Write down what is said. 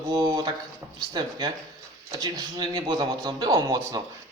Było tak wstępnie. Znaczy, nie było za mocno, było mocno.